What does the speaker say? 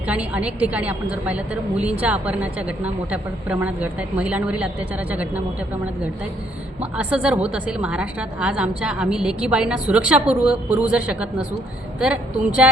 ठिकाणी, अनेक ठिकाणी आपण जर पाहिलं तर मुलींच्या अपहरणाच्या घटना मोठ्या प्रमाणात घडत आहेत, महिलांवरील अत्याचाराच्या घटना मोठ्या प्रमाणात घडत आहेत. मग असं जर होत असेल महाराष्ट्रात, आज आम्ही लेकीबाईंना सुरक्षा पुरवू जर शकत नसू तर तुमच्या.